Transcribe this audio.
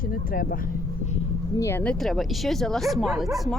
Чи не треба? Ні, не треба. І ще взяла смалець.